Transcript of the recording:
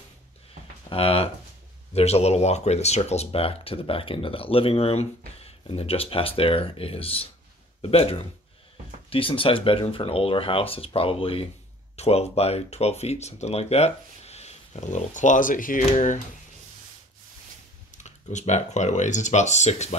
There's a little walkway that circles back to the back end of that living room. And then just past there is the bedroom. Decent sized bedroom for an older house. It's probably 12 by 12 feet, something like that. Got a little closet here. Goes back quite a ways. It's about 6 by